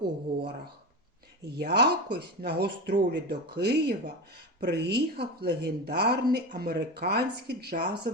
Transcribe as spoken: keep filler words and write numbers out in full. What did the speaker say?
У горах. Якось на гастролі до Києва приїхав легендарний американський джазовий.